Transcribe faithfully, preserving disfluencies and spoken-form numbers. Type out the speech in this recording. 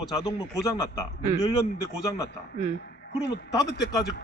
자동문 고장 났다. 문 응. 열렸는데 고장 났다. 응. 그러면 닫을 때까지.